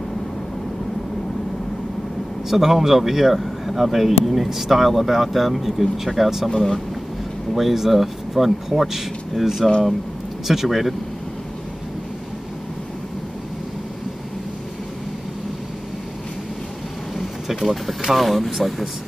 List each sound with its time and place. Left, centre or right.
2.5 s speech: centre
6.5 s speech: centre
7.5 s speech: centre
17.5 s speech: centre